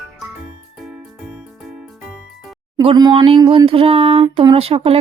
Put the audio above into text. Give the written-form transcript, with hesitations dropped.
Good morning বন্ধুরা, তোমরা সকলে।